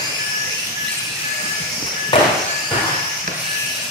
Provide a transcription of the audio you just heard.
(no speech)